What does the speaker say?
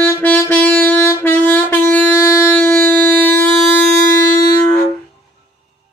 (no speech)